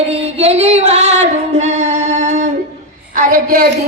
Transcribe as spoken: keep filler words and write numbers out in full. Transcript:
गेली वाढून. अरे.